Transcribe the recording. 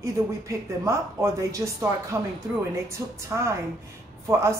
Either we picked them up or they just start coming through, and they took time for us.